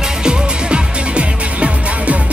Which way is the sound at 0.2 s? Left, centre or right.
Right.